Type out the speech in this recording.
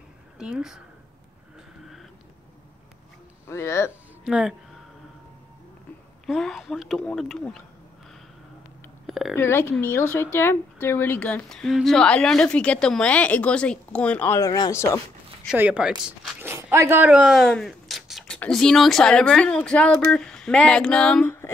Things. Yep. There. Oh, what are you doing? They're like needles right there. They're really good. So I learned if you get them wet, it goes like going all around. So show your parts. I got Xeno Excalibur, Xeno Excalibur, Magnum,